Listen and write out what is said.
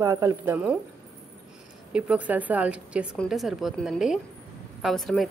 బాగా కలుపుదాము. ఇప్పుడు ఒకసారి సాల్ట్ చెక్ చేసుకుంటే సరిపోతుందండి. అవసరమైతే.